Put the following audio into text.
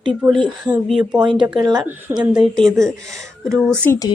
അടിപൊളി വ്യൂ പോയിന്റൊക്കെ ഉള്ള എന്താ കിട്ടിയത്, ഒരു സീറ്റ്.